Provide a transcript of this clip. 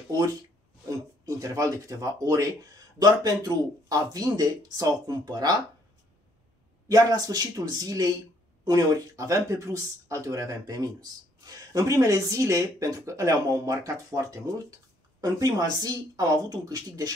Ori în interval de câteva ore, doar pentru a vinde sau a cumpăra, iar la sfârșitul zilei, uneori aveam pe plus, alteori aveam pe minus. În primele zile, pentru că alea m-au marcat foarte mult, în prima zi am avut un câștig de